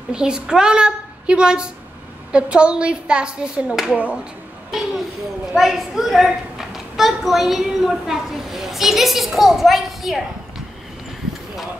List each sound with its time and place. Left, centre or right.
0.1 s a child's voice: centre
4.6 s a woman's voice: centre